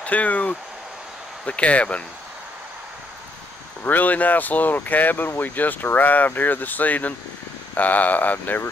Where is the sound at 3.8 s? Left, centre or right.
Left.